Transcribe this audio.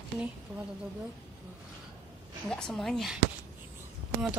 Ini rumah tante gue. Nggak semuanya. Ini rumah.